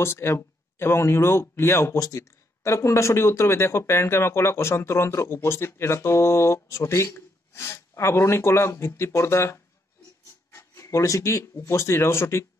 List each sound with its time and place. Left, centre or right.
0.0 s speech: left
2.0 s speech: left
2.6 s speech: left